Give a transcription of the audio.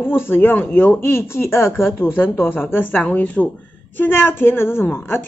复使用，由1至2可组成多少个三位数？现在要填的是什么？要。